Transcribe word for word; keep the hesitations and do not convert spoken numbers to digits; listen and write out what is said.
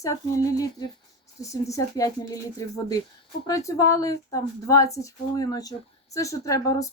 мілілітрів, сто сімдесят п'ять мілілітрів води. Попрацювали там двадцять хвилиночок. Все, що треба.